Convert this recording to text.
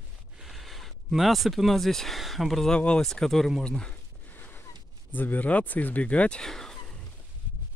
Насыпь у нас здесь образовалась, с которой можно забираться, избегать.